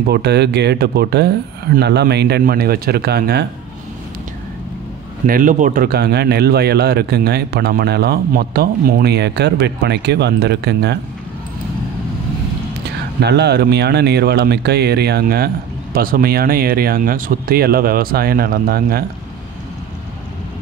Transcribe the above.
போட்டு கேட்டு போட்டு நல்லா மெயின்டைன் பண்ணி வச்சுருக்காங்க. நெல் போட்டிருக்காங்க. நெல் வயலாக இருக்குங்க. இப்போ நம்ம நிலம் மொத்தம் 3 ஏக்கர் விற்பனைக்கு வந்திருக்குங்க. நல்லா அருமையான நீர்வளமிக்க ஏரியாங்க, பசுமையான ஏரியாங்க. சுற்றி எல்லாம் விவசாய நிலந்தாங்க.